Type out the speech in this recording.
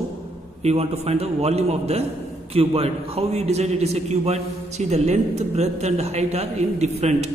We want to find the volume of the cuboid. How we decide it is a cuboid? See, the length, breadth and height are indifferent.